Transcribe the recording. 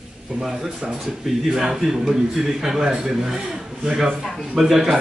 ประมาณสัก 30 ปีที่แล้วที่ผมมาอยู่ที่นี่ครั้งแรกเนี่ยนะครับบรรยากาศ